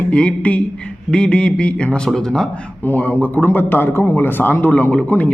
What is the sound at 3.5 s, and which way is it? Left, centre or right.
A man's voice, left.